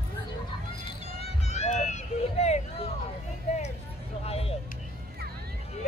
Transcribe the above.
Oh, defense! Defense!